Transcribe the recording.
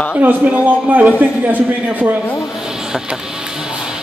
I know it's been a long night, but thank you guys for being here for us.